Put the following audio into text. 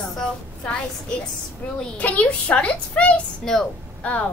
So, guys, it's really... Can you shut its face? No. Oh.